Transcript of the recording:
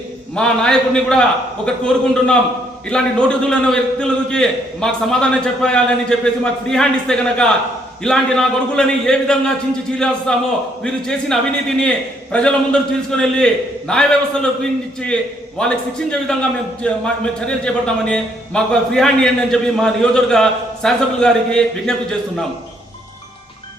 మా నాయకుడిని కూడా ఒకటి కోరుకుంటున్నాం, ఇలాంటి నోటిదులైన వ్యక్తులకి మాకు సమాధానం చెప్పాలని చెప్పేసి మాకు ఫ్రీ హ్యాండ్ ఇస్తే కనుక ఇలాంటి నా కొడుకులని ఏ విధంగా చించి చీలేస్తామో, వీరు చేసిన అవినీతిని ప్రజల ముందర తీసుకుని వెళ్ళి న్యాయ వ్యవస్థలో ఇచ్చి వాళ్ళకి శిక్షించే విధంగా మేము చర్యలు చేపడతామని మాకు ఫ్రీ హ్యాండ్ ఇవ్వండి అని చెప్పి మా నియోజకవర్గ శాసనసభ్యులు గారికి విజ్ఞప్తి చేస్తున్నాం.